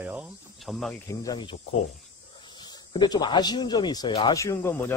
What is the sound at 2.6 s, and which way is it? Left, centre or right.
Speech, centre.